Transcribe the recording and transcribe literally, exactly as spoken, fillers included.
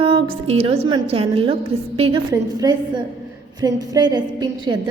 ఈరోజు మన ఛానల్లో క్రిస్పీగా French fries French fry రెసిపీని చేద్దాం.